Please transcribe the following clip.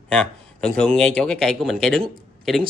Ha. Thường thường ngay chỗ cái cây của mình cây đứng.